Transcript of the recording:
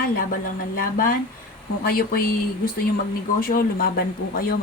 Laban lang ng laban. Kung kayo po'y gusto nyo magnegosyo, lumaban po kayo.